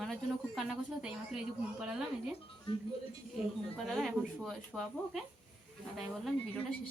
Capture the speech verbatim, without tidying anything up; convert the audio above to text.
ঘুমানোর জন্য খুব কান্না করছিল, তাই মাত্র এই যে ঘুম পাড়ালাম, এই যে এই ঘুম পাড়ালাম, এখন শোয়াবো ওকে। তাই বললাম ভিডিওটা শেষ।